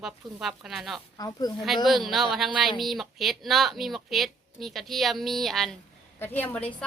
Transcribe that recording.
ວັບ ຜຶ່ງວັບຂະໜາดเนาะ เอาผึ่ง ให้เบิ่งเนาะว่าทางในมีหมักเผ็ดเนาะ มีหมักเผ็ด มีกระเทียม มีอัน กระเทียมบ่ได้ใส่